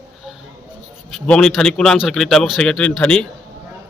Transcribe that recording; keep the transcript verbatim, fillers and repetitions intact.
Bongni thani kuno answer kri tabuk secretary thani.